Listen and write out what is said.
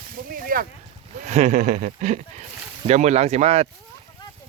บ่มีเวียก เดี๋ยวมื้อหลังสิมา